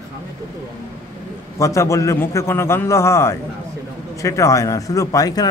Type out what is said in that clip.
কথা বললে মুখে কোনো গন্ধ হয়? সেটা হয় না, শুধু পায়খানা।